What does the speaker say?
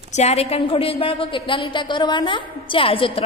ચાર એકાંક ઘડિયો બાળકો કેટલા લીટા કરવાના? ચાર. જો.